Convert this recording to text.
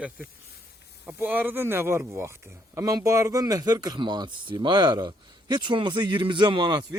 Gətir. Ha, bu arada nə var bu vaxtı? Ha, mən bu arada nətər 40 manat istəyim ay arı. Heç olmasa 20 manat ver.